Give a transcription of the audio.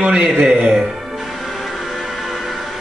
Monete.